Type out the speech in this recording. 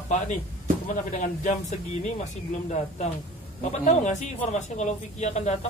Bapak nih, cuma sampai dengan jam segini masih belum datang. Bapak tahu nggak sih informasi kalau Vicky akan datang?